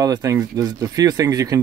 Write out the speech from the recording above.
Other things, there's a few things you can